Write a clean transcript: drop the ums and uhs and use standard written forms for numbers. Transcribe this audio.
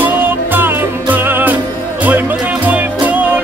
Oj më dhe moj.